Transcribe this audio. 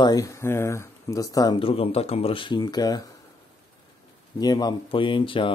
Tutaj dostałem drugą taką roślinkę. Nie mam pojęcia,